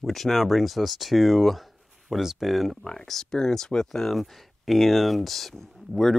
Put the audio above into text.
Which now brings us to what has been my experience with them and where do